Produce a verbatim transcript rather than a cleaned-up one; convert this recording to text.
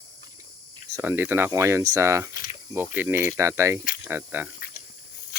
So andito na ako ngayon sa bukid ni tatay at ah,